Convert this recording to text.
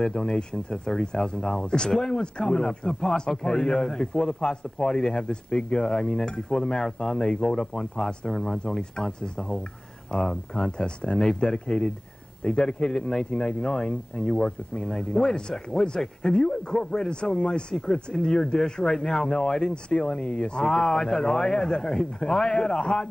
Their donation to $30,000. Explain what's coming up, the pasta party and everything. Before the pasta party, they have this big, before the marathon, they load up on pasta, and Ronzoni sponsors the whole contest. And they dedicated it in 1999, and you worked with me in 99. Wait a second, wait a second. Have you incorporated some of my secrets into your dish right now? No, I didn't steal any secrets. I thought I had a hot